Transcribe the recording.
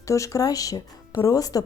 Тож краще просто.